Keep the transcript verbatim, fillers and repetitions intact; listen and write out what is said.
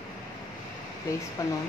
Place பண்ணோம்.